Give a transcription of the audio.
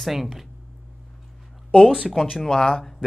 Sempre. Ou se continuar.